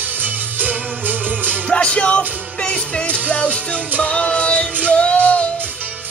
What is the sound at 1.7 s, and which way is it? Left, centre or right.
Music, left.